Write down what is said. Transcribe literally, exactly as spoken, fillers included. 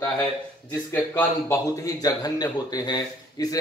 है जिसके कर्म बहुत ही जघन्य होते हैं। इसे।